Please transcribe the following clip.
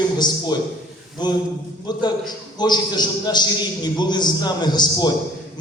Господь. Бо так хочеться, щоб наші рідні були з нами, Господь.